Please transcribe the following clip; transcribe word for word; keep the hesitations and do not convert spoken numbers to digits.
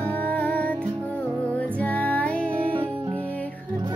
हो जाएंगे।